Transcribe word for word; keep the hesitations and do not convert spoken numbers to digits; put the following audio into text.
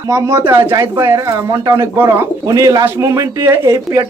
মোহাম্মদ আহ, জাহিদ ভাইয়ের আহ, মনটা অনেক বড়। উনি লাস্ট মোমেন্টে এই পেয়ারটি।